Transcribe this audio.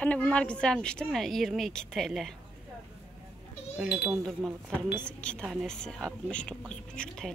Anne bunlar güzelmiş değil mi? 22 TL. Böyle dondurmalıklarımız iki tanesi 69,5 TL.